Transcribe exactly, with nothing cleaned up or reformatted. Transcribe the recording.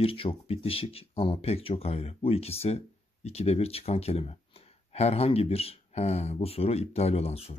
Birçok bitişik ama pek çok ayrı. Bu ikisi ikide bir çıkan kelime. Herhangi bir, he, bu soru iptal olan soru.